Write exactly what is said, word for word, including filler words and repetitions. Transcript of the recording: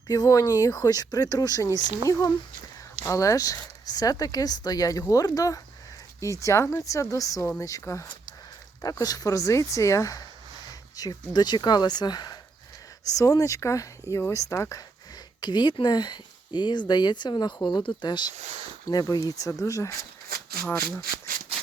Півонії хоч притрушені снігом, але ж все-таки стоять гордо і тягнуться до сонечка. Також форзиція дочекалася сонечка і ось так квітне, і, здається, вона холоду теж не боїться. Дуже гарно.